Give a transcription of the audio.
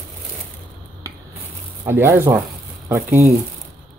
Aliás, ó, para quem